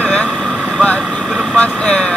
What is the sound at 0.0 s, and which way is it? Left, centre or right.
Vehicle, centre.